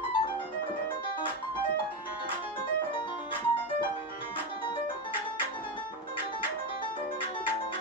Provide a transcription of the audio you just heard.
(no speech)